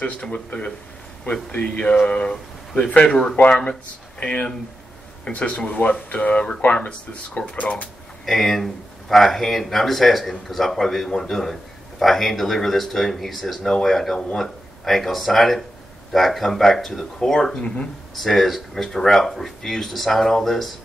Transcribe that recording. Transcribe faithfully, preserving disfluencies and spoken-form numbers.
Consistent with the, with the, uh, the federal requirements and consistent with what, uh, requirements this court put on. And if I hand, now I'm just asking, because I'll probably be the one doing it. If I hand deliver this to him, he says, no way, I don't want, I ain't gonna sign it. Do I come back to the court? Mm-hmm. Says, Mister Ralph refused to sign all this?